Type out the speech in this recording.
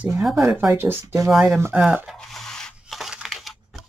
See, how about if I just divide them up?